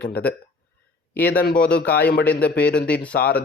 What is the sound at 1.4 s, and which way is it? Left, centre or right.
A man's voice, left.